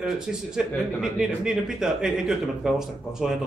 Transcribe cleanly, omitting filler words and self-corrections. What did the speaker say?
Siis niiden pitää, ei työttömätkään ostakaan, se on ihan.